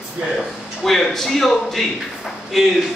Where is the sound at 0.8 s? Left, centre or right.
Centre.